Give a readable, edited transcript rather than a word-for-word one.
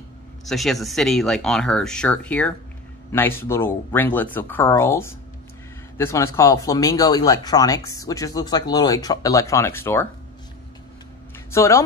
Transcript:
So she has a city like on her shirt here. Nice little ringlets of curls. This one is called Flamingo Electronics, which just looks like a little electronics store. So it